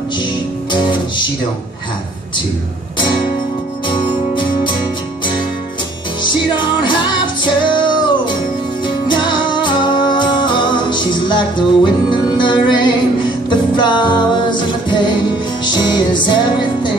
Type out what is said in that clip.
She don't have to. She don't have to. No. She's like the wind in the rain, the flowers in the pain. She is everything.